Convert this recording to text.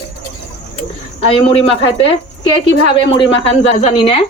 আমি মুড়ি মাখাইতে কে কিভাবে মুড়ি মাখান জানি না।